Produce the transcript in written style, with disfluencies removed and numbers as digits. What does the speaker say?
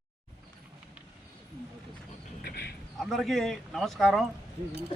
అందరికీ నమస్కారం.